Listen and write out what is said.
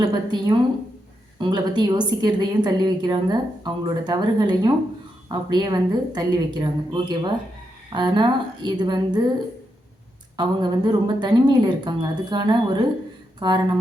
பற்றியும் உங்களை பற்றி யோசிக்கிறதையும் தள்ளி வைக்கிறாங்க. அவங்களோட தவறுகளையும் அப்படியே வந்து தள்ளி வைக்கிறாங்க. ஓகேவா? ஆனால் இது வந்து அவங்க வந்து ரொம்ப தனிமையில் இருக்காங்க. அதுக்கான ஒரு காரணமாக.